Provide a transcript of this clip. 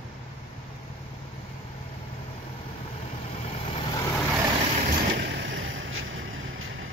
(no speech)